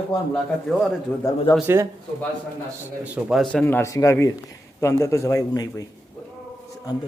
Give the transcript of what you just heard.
એકવાર મુલાકાત લ્યો અને જોરદાર મજા આવશે. શોભાસન નારસિંગા વીર. તો અંદર તો જવાય એવું નહીં ભાઈ, અંદર.